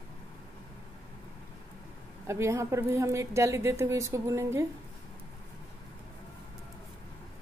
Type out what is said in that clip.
अब यहाँ पर भी हम एक जाली देते हुए इसको बुनेंगे।